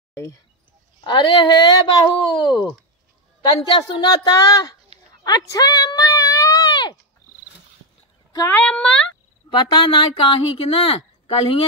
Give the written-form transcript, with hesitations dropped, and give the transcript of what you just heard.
अरे हे बहू, तनका सुना ता। अच्छा अम्मा आए। का अम्मा? पता ना काहे के ना, कल्हिये।